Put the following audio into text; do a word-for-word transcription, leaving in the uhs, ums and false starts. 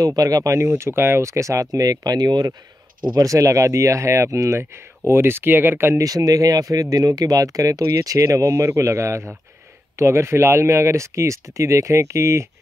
ऊपर का पानी हो चुका है, उसके साथ में एक पानी और ऊपर से लगा दिया है अपने। और इसकी अगर कंडीशन देखें या फिर दिनों की बात करें तो ये छः नवंबर को लगाया था। तो अगर फ़िलहाल में अगर इसकी स्थिति देखें कि।